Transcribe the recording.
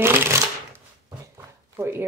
For